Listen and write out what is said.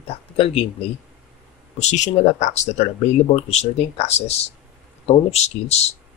Tactical gameplay, positional attacks that are available to certain classes, tone of skills,